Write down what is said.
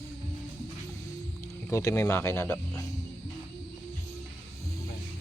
Ikutin mo yung makina do.